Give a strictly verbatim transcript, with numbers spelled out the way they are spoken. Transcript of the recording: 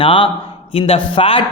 இந்த ஃபேட்.